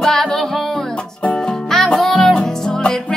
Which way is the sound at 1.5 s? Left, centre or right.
Centre.